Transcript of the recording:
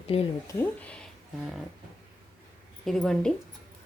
ఇడ్లీలోకి. ఇదిగోండి.